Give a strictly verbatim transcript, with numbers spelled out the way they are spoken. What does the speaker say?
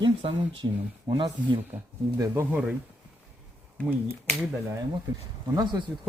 Таким самим чином у нас гілка йде догори, ми її видаляємо. У нас ось відходить.